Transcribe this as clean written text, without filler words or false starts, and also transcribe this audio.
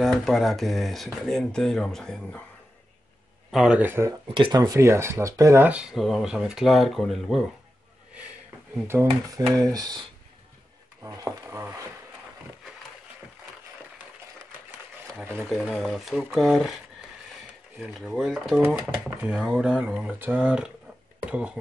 Para que se caliente y lo vamos haciendo. Ahora que están frías las peras, lo vamos a mezclar con el huevo. Entonces, vamos a para que no quede nada de azúcar, bien revuelto, y ahora lo vamos a echar todo junto.